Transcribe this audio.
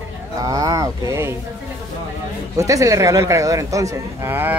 Ah, ok. ¿Usted se le regaló el cargador entonces? Ah.